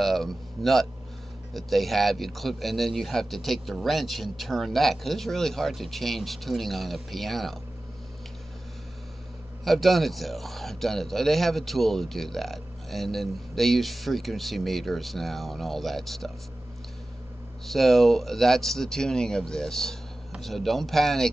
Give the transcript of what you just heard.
nut that they have. You clip, and then you have to take the wrench and turn that, because it's really hard to change tuning on a piano. I've done it though. They have a tool to do that. And then they use frequency meters now and all that stuff. So that's the tuning of this. So don't panic.